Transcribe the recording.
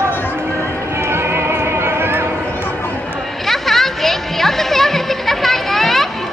皆さん元気よく手を振ってくださいね。